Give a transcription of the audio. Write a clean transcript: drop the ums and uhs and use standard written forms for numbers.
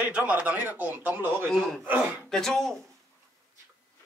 Hei drummer dang hi ka kawm tam lo a kei chu. Kei chu.